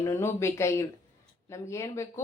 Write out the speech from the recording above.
ಏನೂ ಬೇಕಾಗಿಲ್ಲ. ನಮ್ಗೇನು ಬೇಕು?